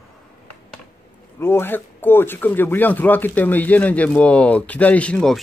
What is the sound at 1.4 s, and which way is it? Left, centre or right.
Speech, left.